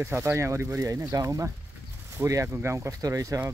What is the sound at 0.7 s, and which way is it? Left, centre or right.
Speech, right.